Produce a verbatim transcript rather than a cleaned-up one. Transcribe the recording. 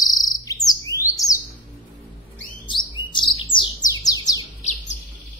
(no speech)